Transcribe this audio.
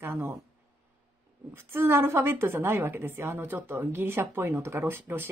普通のアルファベットじゃないわけですよ。ちょっとギリシャっぽいのとかロシ